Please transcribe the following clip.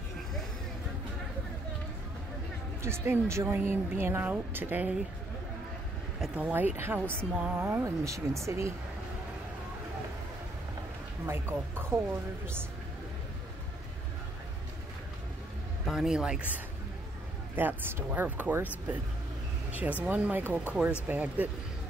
Just enjoying being out today at the Lighthouse Mall in Michigan City. Michael Kors. Bonnie likes that store, of course, but she has one Michael Kors bag that